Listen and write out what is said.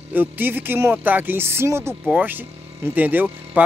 Eu tive que montar aqui em cima do poste, entendeu?